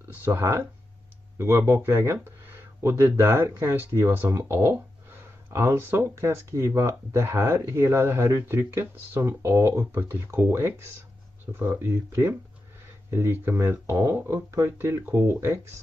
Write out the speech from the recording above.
Så här. Nu går jag bakvägen. Och det där kan jag skriva som A. Alltså kan jag skriva det här, hela det här uttrycket som A upphöjt till kx. Så får jag y' är lika med A upphöjt till kx.